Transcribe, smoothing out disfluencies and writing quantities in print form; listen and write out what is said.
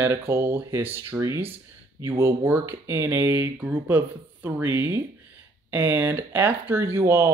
Medical histories. You will work in a group of three, and after you all